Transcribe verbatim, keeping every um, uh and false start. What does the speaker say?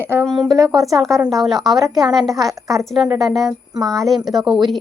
മുമ്പിൽ കുറച്ച് ആൾക്കാരുണ്ടാവുമല്ലോ, അവരൊക്കെയാണ് എന്റെ കരച്ചിൽ കണ്ടിട്ട് എന്റെ മാലയും ഇതൊക്കെ ഊരി.